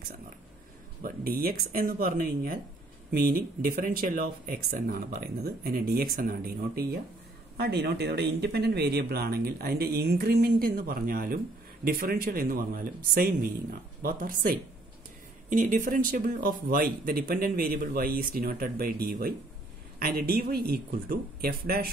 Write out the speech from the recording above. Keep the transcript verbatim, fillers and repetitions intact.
എന്ന് പറയും. അപ്പോൾ ഡി എക്സ് എന്ന് പറഞ്ഞു കഴിഞ്ഞാൽ meaning differential of X എന്നാണ് പറയുന്നത്. അതിനെ ഡി എക്സ് എന്നാണ് ഡിനോട്ട് ചെയ്യുക. ആ ഡിനോട്ട് ചെയ്ത് അവിടെ ഇൻഡിപെൻഡൻറ്റ് വേരിയബിൾ ആണെങ്കിൽ അതിന്റെ ഇൻക്രിമെൻറ്റ് എന്ന് പറഞ്ഞാലും ഡിഫറൻഷ്യൽ എന്ന് പറഞ്ഞാലും സെയിം മീനിങ് ആണ്, both are same. ഇനി differentiable of y, the dependent variable y is denoted by d y, and d y equal to f dash.